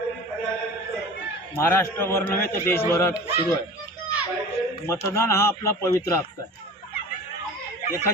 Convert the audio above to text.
महाराष्ट्रभर नव्हे तर देशभरात सुरू आहे. मतदान हा आपला पवित्र हक्क आहे. एखाद्या